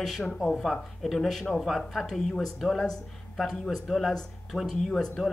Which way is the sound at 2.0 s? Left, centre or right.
Centre.